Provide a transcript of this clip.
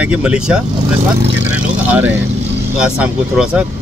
कि मलेशिया अपने साथ कितने लोग आ रहे हैं। तो आज शाम को थोड़ा सा।